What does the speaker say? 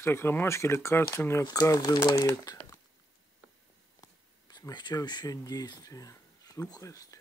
Экстракт ромашки лекарственный оказывает смягчающее действие. Сухость.